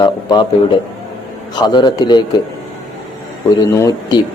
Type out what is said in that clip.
ഉപ്പാപ്പയുടെ ഹദറത്തിലേക്ക് ഒരു 100.